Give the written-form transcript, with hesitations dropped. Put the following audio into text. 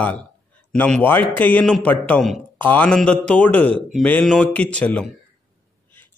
நம் வாழ்க்கை என்னும் பட்டம் ஆனந்தத்தோடு மேல் நோக்கி செல்லும்.